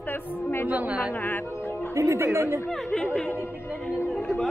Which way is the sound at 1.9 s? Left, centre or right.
Right.